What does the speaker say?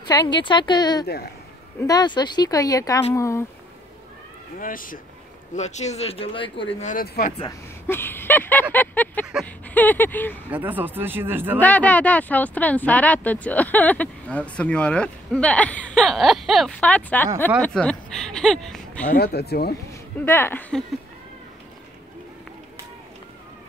Ți-a înghețat că... Da. Da, să știi că e cam... Așa. La 50 de like-uri mi arăt fața. Gata, s-au strâns 50 de like-uri? Da, da, da, s-au strâns, da. Arată-ți-o. Să-mi o arăt? Da, fața. A, fața. Arată-ți-o. Da.